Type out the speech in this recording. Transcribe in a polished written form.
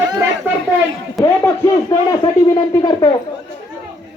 73 point. हे बक्षीस देण्यासाठी विनंती करतो.